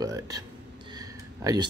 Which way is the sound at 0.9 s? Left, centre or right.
Centre.